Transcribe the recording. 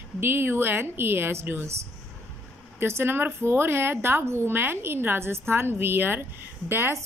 DUNES, dunes. Question number 4 है, the women in Rajasthan wear dash.